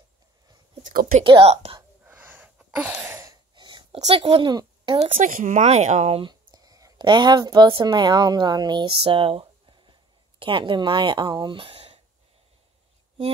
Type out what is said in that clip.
Let's go pick it up. Looks like one. It looks like my elm. But I have both of my elms on me, so can't be my elm. Yeah.